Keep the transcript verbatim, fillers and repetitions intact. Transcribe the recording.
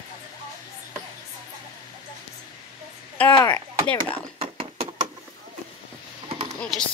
Alright, there we go. And just